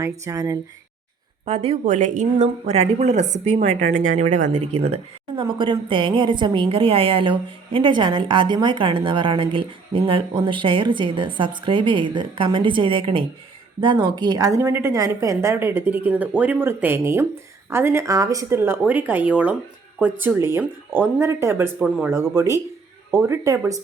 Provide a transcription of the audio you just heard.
My channel. പതിവ് പോലെ ഇന്നും ഒരടിപൊളി റെസിപ്പിയുമായിട്ടാണ് ഞാനിവിടെ വന്നിരിക്കുന്നത്. നമുക്കൊരു തേങ്ങ അരച്ച മീൻകറി ആയാലോ? എന്റെ ചാനൽ ആദ്യമായി കാണുന്നവരാണെങ്കിൽ നിങ്ങൾ ഒന്ന് ഷെയർ ചെയ്ത് സബ്സ്ക്രൈബ് ചെയ്ത് കമൻറ്റ് ചെയ്തേക്കണേ. ഇതാ നോക്കിയേ, അതിന് വേണ്ടിയിട്ട് ഞാനിപ്പോൾ എന്താ ഇവിടെ എടുത്തിരിക്കുന്നത്, ഒരു മുറി തേങ്ങയും അതിന് ആവശ്യത്തിനുള്ള ഒരു കൈയോളം കൊച്ചുള്ളിയും 1.5 ടേബിൾ സ്പൂൺ മുളക് പൊടി, 1 ടേബിൾ